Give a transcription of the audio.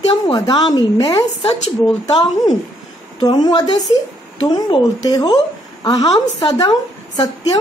वदामि, मैं सच बोलता हूँ। त्वं वदसि, तुम बोलते हो। अहम सदम सत्यम।